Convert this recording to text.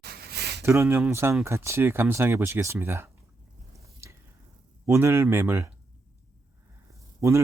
드론 영상 같이 감상해 보시겠습니다. 오늘 매물. 오늘.